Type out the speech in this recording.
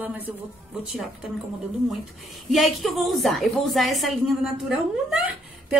Mas eu vou tirar porque tá me incomodando muito. E aí, o que que eu vou usar? Eu vou usar essa linha da Natura Una.